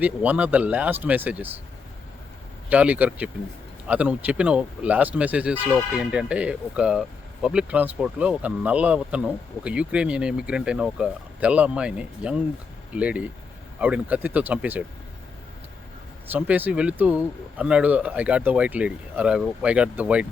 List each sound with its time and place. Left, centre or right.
0.0 s speech: centre
2.6 s speech: centre
16.2 s speech: centre